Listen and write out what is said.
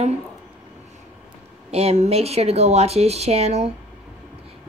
And make sure to go watch his channel.